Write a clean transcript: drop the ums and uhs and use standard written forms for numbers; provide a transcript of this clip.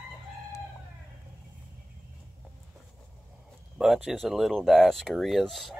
Bunches of little Dioscoreas.